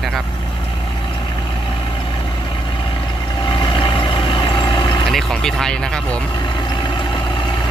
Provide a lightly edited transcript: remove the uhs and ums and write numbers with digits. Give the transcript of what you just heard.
นะครับ อันนี้ของพี่ไทยนะครับผม